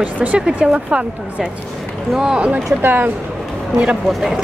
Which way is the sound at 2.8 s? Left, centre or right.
Right.